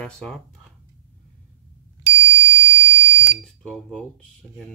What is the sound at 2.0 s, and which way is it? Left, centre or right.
Bicycle bell, centre.